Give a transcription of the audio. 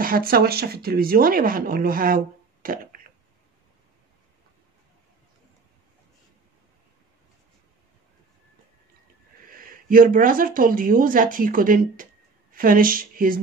حادثة وحشة في التلفزيون، يبقى هنقول له how terrible. Your brother told you that he couldn't finish his.